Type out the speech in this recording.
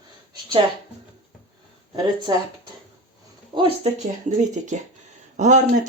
Ще рецепт. Ось таке, дивіться, яке гарне.